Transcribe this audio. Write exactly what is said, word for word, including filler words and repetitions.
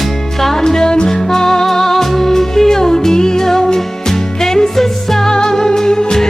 การเดินทางเที่ยวเดียว เป็นสัง